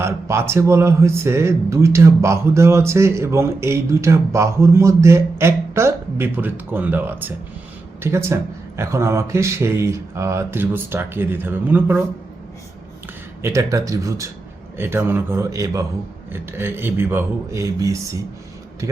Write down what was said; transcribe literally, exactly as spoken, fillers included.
আর পাঁচে বলা হয়েছে দুইটা বাহু দেওয়া আছে এবং এই দুইটা বাহুর মধ্যে একটার বিপরীত কোণ দেওয়া আছে, ঠিক আছে? এখন আমাকে সেই ত্রিভুজটা আঁকিয়ে দিতে হবে। মনে করো এটা একটা ত্রিভুজ, এটা মনে করো এ বাহু, এ বি বাহু, A B C, ঠিক।